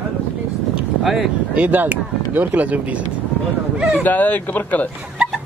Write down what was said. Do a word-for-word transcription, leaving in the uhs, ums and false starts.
Iidaad gabar kale soo fadhiisatay. Idaaday gabar kale.